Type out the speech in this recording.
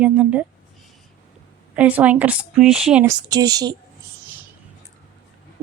ചെയ്യുന്നുണ്ട് ഗൈസ്. ഭയങ്കര സ്ക്വീഷിയാണ്, സ്ക്വീഷി.